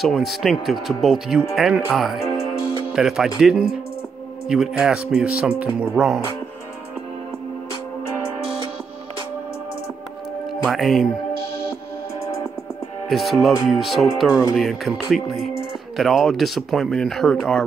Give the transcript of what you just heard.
So instinctive to both you and I that if I didn't, you would ask me if something were wrong. My aim is to love you so thoroughly and completely that all disappointment and hurt are